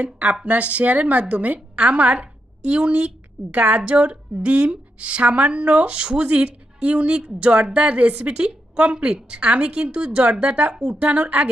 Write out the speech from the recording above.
আপনার শেয়ারের মাধ্যমে আমার ইউনিক গাজর ডিম সামান্য সুজির ইউনিক জর্দার রেসিপিটি কমপ্লিট। আমি কিন্তু জর্দাটা উঠানোর আগে।